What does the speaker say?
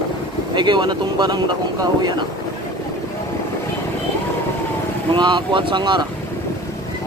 Ay kay wala tumba ng dakong kahoy ana. Mga kuan sangara.